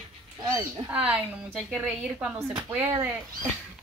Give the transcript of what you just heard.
Ay, no. Ay, no, mucha, hay que reír cuando se puede.